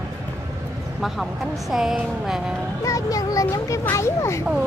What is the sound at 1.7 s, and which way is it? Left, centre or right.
Speech, centre.